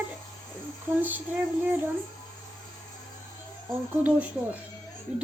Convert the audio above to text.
Konuşturabiliyorum. Arkadaşlar.